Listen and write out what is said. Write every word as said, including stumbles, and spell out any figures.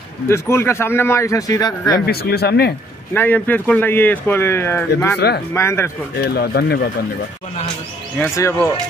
School के सामने में ऐसे सीधा। एमपी स्कुल के सामने? नहीं, एमपी स्कूल नहीं, ये स्कूल ये दूसरा? महेंद्र स्कूल। ए ल, धन्यवाद धन्यवाद। यहाँ चाहिँ अब।